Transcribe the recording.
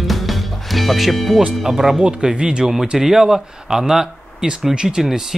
Вообще постобработка видеоматериала, она исключительно